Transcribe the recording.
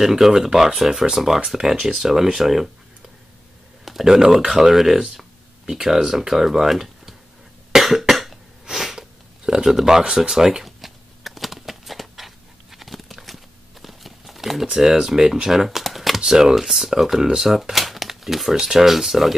Didn't go over the box when I first unboxed the Panchie, so let me show you. I don't know what color it is because I'm colorblind. So that's what the box looks like. And it says made in China. So let's open this up, do first turns, then I'll get